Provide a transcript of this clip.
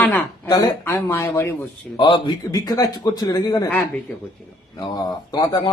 না। তাহলে? আমি মায়ের বাড়ি বসছিলাম। ও, ভিক্ষা কাজ করছিলে নাকি এখানে? হ্যাঁ, ভিক্ষে করছিলাম। ও, তোমার তো এখন।